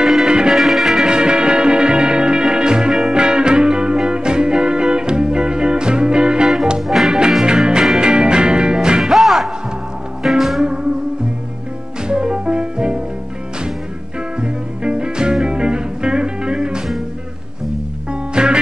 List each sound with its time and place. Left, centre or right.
0.0 s music: centre
0.3 s music: right
0.6 s music: centre
0.9 s music: right
9.1 s music: centre
10.6 s music: right
12.0 s music: right
14.4 s music: right
18.3 s music: right